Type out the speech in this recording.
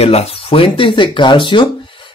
Las fuentes de calcio.